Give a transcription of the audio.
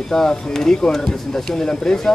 Está Federico en representación de la empresa.